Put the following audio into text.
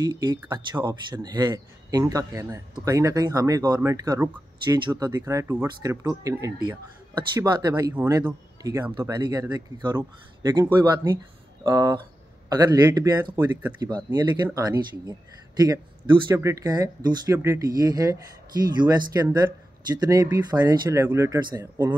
एक अच्छा ऑप्शन है, इनका कहना है। तो कहीं ना कहीं हमें गवर्नमेंट का रुख चेंज होता दिख रहा है towards crypto in India. अच्छी बात है भाई, होने दो, ठीक है। हम तो पहले ही कह रहे थे कि करो, लेकिन कोई बात नहीं, अगर लेट भी आए तो कोई दिक्कत की बात नहीं है, लेकिन आनी चाहिए, ठीक है। दूसरी अपडेट क्या है? दूसरी अपडेट ये है कि यूएस के अंदर जितने भी फाइनेंशियल रेगुलेटर्स हैं उन्होंने